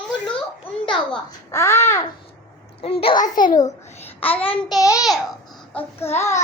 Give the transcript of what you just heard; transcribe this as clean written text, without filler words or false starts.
కొమ్ములు ఉండవా? ఉండవు అసలు. అదంటే ఒక.